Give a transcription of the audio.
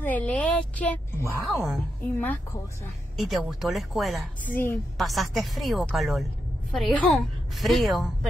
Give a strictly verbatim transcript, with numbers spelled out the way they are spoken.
De leche. Wow. Y más cosas. ¿Y te gustó la escuela? Sí. ¿Pasaste frío o calor? Frío. Frío.